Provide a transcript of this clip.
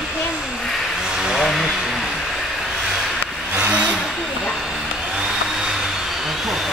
Ja, nu.